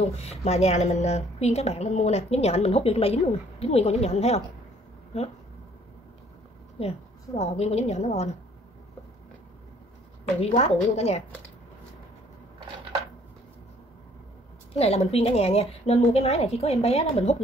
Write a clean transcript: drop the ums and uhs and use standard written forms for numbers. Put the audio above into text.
Mà nhà này mình khuyên các bạn nên mua nè, nhím nhện mình hút vô trong đây dính luôn, dính nguyên con nhím nhện thấy không? Đó. Nè, nó bò nguyên con nhím nhện nó bò nè. Bụi quá bụi luôn cả nhà. Cái này là mình khuyên cả nhà nha, nên mua cái máy này khi có em bé đó mình hút.